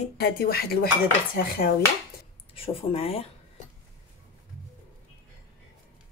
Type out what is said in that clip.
هذه واحد الوحدة درتها خاوية، شوفوا معايا.